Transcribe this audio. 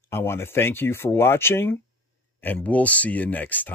I want to thank you for watching, and we'll see you next time.